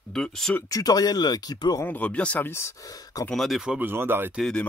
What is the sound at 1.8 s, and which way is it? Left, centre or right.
Speech, left.